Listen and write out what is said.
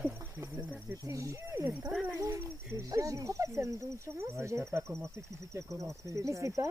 C'est Jules, c'est pas Manon. Oh, j'y crois pas que ça me tombe sur moi. Ouais, t'as pas commencé, qui c'est qui a commencé? Mais c'est pas.